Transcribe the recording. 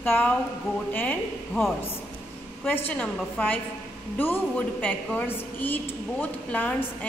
Cow, goat and horse. Question number 5. Do woodpeckers eat both plants